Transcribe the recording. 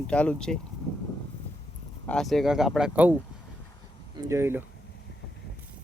ચાલુ જ છે. આ છે કાકા આપણા ઘઉં, જોઈ લો.